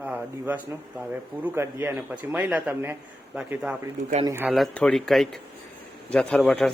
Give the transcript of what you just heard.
દિવસનું. તો હવે પૂરું કરી દઈએ અને પછી મળીલા તમને. બાકી તો આપણી દુકાનની હાલત થોડી કંઈક જથર બથર.